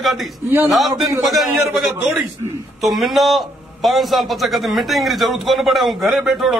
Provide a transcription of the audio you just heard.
काटी, रात दिन पगा यार पगा दौड़ी, तो मिन्ना 5 साल पछे कदी मीटिंग री जरूरत कोनी पड़े, हूँ घरे बैठोड़ो।